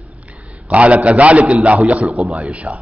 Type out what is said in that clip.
क़ाल कज़ालिकल्लाहु यख़लुक़ु मा यशा।